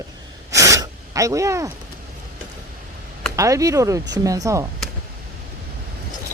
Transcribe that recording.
아이고야, 알비로를 주면서.